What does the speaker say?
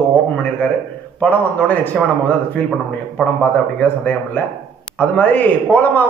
Open பண்ணியிருக்காரு. படம் வந்தோடனே நிச்சயமாக நம்ம வந்து அதை ஃபீல் பண்ண முடியும் படம் பார்த்து அப்படிங்கிற சந்தேகம் இல்லை. அது மாதிரி கோலமாவு.